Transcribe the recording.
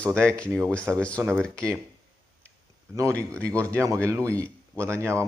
Tecnico, questa persona, perché noi ricordiamo che lui guadagnava.